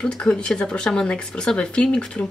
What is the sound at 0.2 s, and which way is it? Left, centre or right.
Speech, left.